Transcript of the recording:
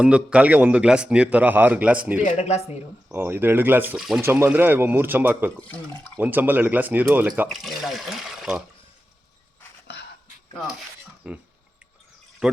ಒಂದು ಕಾಲ್ಗೆ ಒಂದು ಗ್ಲಾಸ್ ನೀರು ಥರ 6 ಗ್ಲಾಸ್ ನೀರು. 2 ಗ್ಲಾಸ್ ನೀರು. ಹಾಂ, ಇದು 2 ಗ್ಲಾಸ್. ಒಂದು ಚಂಬ ಅಂದರೆ ಮೂರು ಚಂಬ ಹಾಕ್ಬೇಕು. ಒಂದು ಚಂಬಲ್ಲಿ 2 ಗ್ಲಾಸ್ ನೀರು ಲೆಕ್ಕ. ಎರಡಾಯ್ತು. ಹಾಂ. ಹಾಂ.